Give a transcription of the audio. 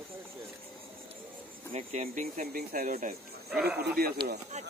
মানে camping camping চাইডৰ type. মই ফটো দি আছো।